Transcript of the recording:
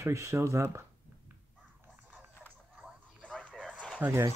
He shows up. Okay.